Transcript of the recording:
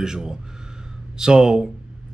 Visual. So.